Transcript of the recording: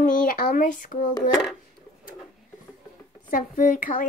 Need Elmer's school glue, some food coloring.